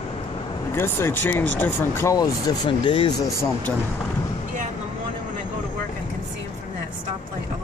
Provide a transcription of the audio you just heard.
I guess they change different colors different days or something. Yeah, in the morning when I go to work, I can see them from that stoplight.